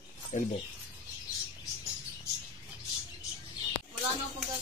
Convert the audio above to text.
Elbow. Wala na.